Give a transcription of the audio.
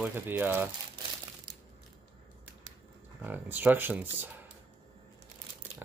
Look at the instructions.